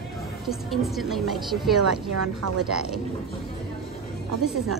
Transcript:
Just instantly makes you feel like you're on holiday. Oh, this is not